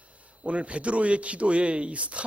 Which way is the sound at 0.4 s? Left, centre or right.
Right.